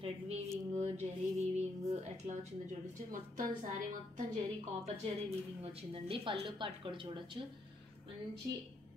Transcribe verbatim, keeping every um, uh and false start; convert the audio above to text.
Thread weaving, zari weaving ఎట్లా వచ్చిందో చూడొచ్చు. మొత్తం శారీ మొత్తం జరీ, కాపర్ జరీ వీవింగ్ వచ్చిందండి. పళ్ళు పాటు కూడా చూడొచ్చు, మంచి.